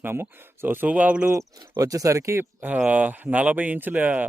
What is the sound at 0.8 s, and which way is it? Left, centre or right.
Speech, right.